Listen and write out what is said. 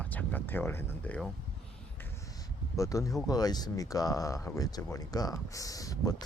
잠깐 대화를 했는데요. 어떤 효과가 있습니까? 하고 여쭤보니까 뭐.